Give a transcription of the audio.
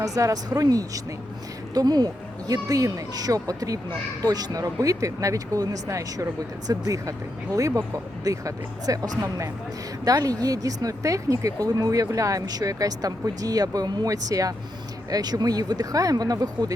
Зараз хронічний. Тому єдине, що потрібно точно робити, навіть коли не знаєш, що робити, це дихати, глибоко дихати. Це основне. Далі є дійсно техніки, коли ми уявляємо, що якась там подія або емоція, що ми її видихаємо, вона виходить.